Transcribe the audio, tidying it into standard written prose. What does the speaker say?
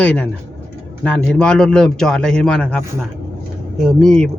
ยนั่นน่ะ นั่นเห็นบ่ รถเริ่มจอดแล้ว เห็นบ่นะครับ น่ะ มี